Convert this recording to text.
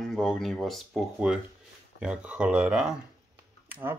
Bo ogniwa spuchły jak cholera. A